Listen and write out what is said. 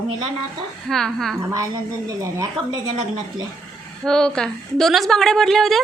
मेला ना आता. हां हां. मायानंतर दिल्या ह्या कमल्याच्या लग्नातल्या. हो का? दोनच बांगड्या भरल्या होत्या.